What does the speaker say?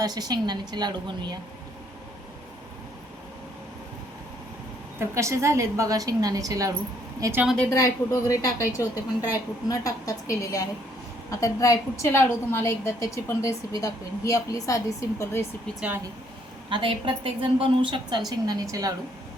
असे शेंगदाण्याचे लाडू बनवूया. तर कसे झालेत बघा शेंगदाण्याचे लाडू. याच्यामध्ये ड्रायफ्रूट वगैरे टाकायचे होते, पण ड्रायफ्रूट न टाकताच केलेले आहेत. आता ड्रायफ्रूटचे लाडू तुम्हाला एकदा त्याची पण रेसिपी दाखवेन. ही आपली साधी सिंपल रेसिपीची आहे. आता हे प्रत्येकजण बनवू शकताल शेंगदाण्याचे लाडू.